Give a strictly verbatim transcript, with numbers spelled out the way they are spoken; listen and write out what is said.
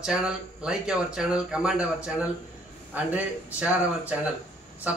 Channel, like our channel, comment our channel and share our channel.